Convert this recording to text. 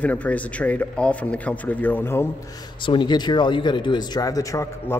Even appraise the trade, all from the comfort of your own home. So when you get here, all you got to do is drive the truck, love.